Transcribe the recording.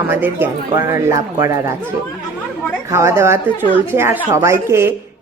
আমাদের জ্ঞান লাভ করার আছে। খাওয়া দাওয়া তো চলছে, আর সবাইকে।